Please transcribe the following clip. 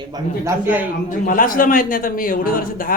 लांबी आहे. मला सुद्धा माहित नाही. आता मी एवढे वर्ष 10.